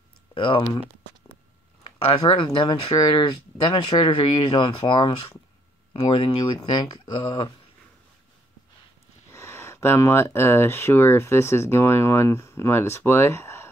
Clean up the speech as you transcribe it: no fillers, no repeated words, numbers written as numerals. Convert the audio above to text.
I've heard of demonstrators. Demonstrators are used on farms more than you would think. But I'm not sure if this is going on my display.